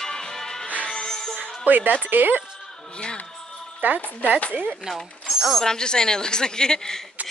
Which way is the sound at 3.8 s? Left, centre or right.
Right.